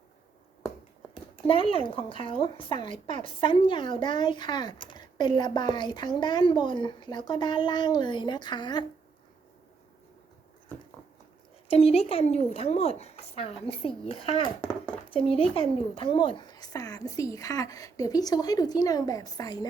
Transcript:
ด้านหลังของเขาสายปรับสั้นยาวได้ค่ะ เป็นระบายทั้งด้านบนแล้วก็ด้านล่างเลยนะคะ จะมีด้วยกันอยู่ทั้งหมด 3 สีค่ะ จะมีด้วยกันอยู่ทั้งหมด 3 สีค่ะ เดี๋ยวพี่ชูให้ดูที่นางแบบใส่นะ